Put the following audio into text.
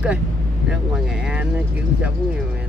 Đó, ngoài Nghệ An nó kiểu sống.